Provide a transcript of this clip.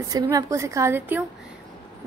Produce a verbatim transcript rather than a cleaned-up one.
इससे भी मैं आपको सिखा देती हूँ।